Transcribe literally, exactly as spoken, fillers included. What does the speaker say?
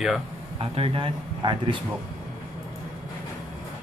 Yeah. After that, address book.